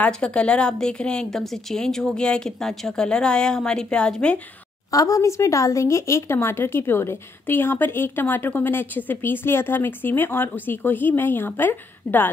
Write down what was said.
प्याज का कलर आप देख रहे हैं एकदम से चेंज हो गया है, कितना अच्छा कलर आया है हमारी प्याज में। अब हम इसमें डाल देंगे एक टमाटर की प्योरे। तो यहाँ पर एक टमाटर को मैंने अच्छे से पीस लिया था मिक्सी में और उसी को ही मैं यहाँ पर डाल।